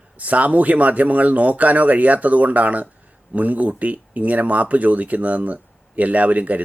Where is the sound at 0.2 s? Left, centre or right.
Right.